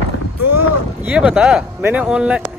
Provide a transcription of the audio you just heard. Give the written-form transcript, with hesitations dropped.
तो ये बता, मैंने ऑनलाइन।